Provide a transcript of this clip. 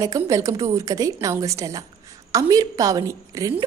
வணக்கம், welcome to ஊர்கதை. நான் உங்கள் ஸ்டெல்லா. அமீர் பாவனி ரெண்டு